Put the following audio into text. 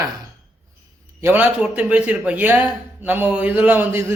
எவனாச்சும் ஒருத்தன் பேசியிருப்பான். ஏன் நம்ம இதெல்லாம் வந்து இது.